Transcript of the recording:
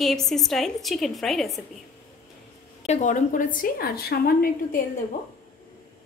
KFC style chicken fry recipe. এটা গরম করেছি আর সামান্য একটু তেল দেব।